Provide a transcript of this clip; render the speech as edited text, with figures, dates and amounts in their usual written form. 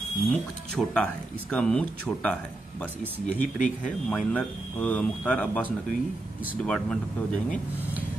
मुख छोटा है, इसका मुंह छोटा है, बस इस यही ट्रिक है। माइनर मुख्तार अब्बास नकवी इस डिपार्टमेंट पे हो जाएंगे।